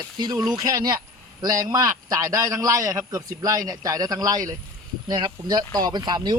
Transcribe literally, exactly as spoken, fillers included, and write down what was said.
ที่รู้รู้แค่เนี้ยแรงมากจ่ายได้ทั้งไร่อะครับเกือบสิบไร่เนี่ยจ่ายได้ทั้งไร่เลยเนี่ยครับผมจะต่อเป็นสามนิ้ว